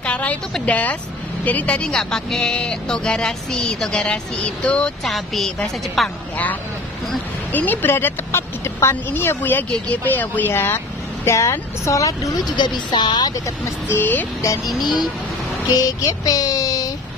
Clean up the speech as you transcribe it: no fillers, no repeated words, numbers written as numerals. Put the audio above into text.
Kara itu pedas, jadi tadi nggak pakai togarashi. Togarashi itu cabai bahasa Jepang ya. Ini berada tepat di depan ini ya Bu ya, GGP ya Bu ya. Dan sholat dulu juga bisa dekat masjid. Dan ini GGP.